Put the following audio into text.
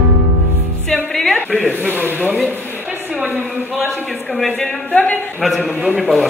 Всем привет! Привет, мы в роддоме. Сегодня мы в Балашихинском родильном доме. В родильном доме.